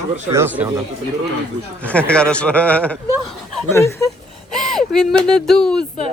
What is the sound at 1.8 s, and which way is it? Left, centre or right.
Speech, centre.